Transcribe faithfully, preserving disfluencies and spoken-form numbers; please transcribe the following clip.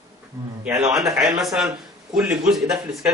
يعني لو عندك عيان مثلا كل جزء ده في ال scalp.